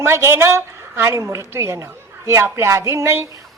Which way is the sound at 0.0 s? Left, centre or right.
Right.